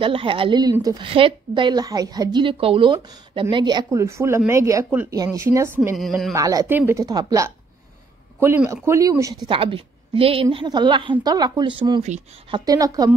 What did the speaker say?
ده اللي هيقلل لي الانتفاخات، ده اللي هيهدي لي القولون. لما اجي اكل الفول، لما اجي اكل، يعني في ناس من معلقتين بتتعب، لا كلي كلي ومش هتتعبي. ليه؟ ان إحنا هنطلع كل السموم فيه. حطينا كمون.